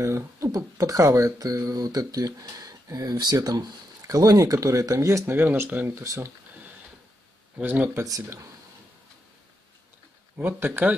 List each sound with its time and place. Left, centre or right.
0.0 s speech: right
0.5 s speech: right
4.1 s speech: right
5.2 s speech: right
5.9 s speech: right
7.6 s speech: right
8.0 s speech: right
10.3 s speech: right